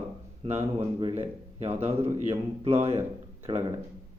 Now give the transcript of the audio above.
ನಾನು ಒಂದು ವೇಳೆ ಯಾವುದಾದ್ರೂ ಎಂಪ್ಲಾಯರ್ ಕೆಳಗಡೆ.